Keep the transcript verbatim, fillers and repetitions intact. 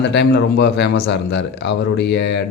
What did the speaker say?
அந்த டைமில் ரொம்ப ஃபேமஸாக இருந்தார். அவருடைய.